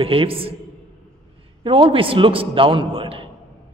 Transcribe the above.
Behaves? It always looks downward.